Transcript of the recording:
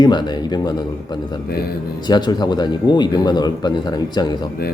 많아요. 200만 원 월급 받는 사람들이. 네. 지하철 타고 다니고 200만 원 월급 받는 사람 입장에서. 네.